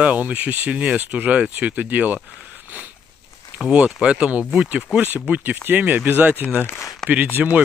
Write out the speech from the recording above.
Он еще сильнее остужает все это дело. Вот, поэтому будьте в курсе, будьте в теме. Обязательно перед зимой.